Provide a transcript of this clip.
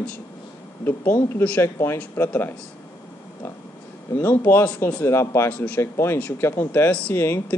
Do ponto do checkpoint para trás. Tá? Eu não posso considerar parte do checkpoint o que acontece entre